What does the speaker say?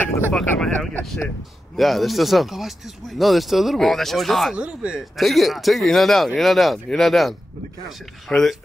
The fuck out of my head. I don't give a shit. Yeah, there's still some. No, there's still a little bit. Oh, that's just hot. Just a little bit. Take it. Take it. You're not down. You're not down. You're not down. For the count. For the.